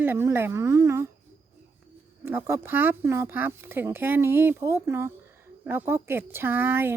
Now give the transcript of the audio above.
แหลมๆเนาะ แล้วก็พับเนาะพับถึงแค่นี้ปุ๊บเนาะ แล้วก็เก็บชาย